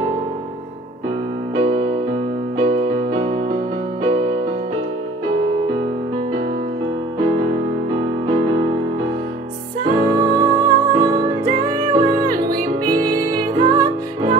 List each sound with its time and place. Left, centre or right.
1.5 s music: right
7.2 s music: right
9.8 s music: right